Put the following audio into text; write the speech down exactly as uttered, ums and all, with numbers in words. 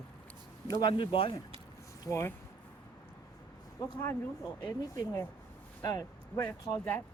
The one we bought. Why? We can't use or anything เลยเออ what you call that?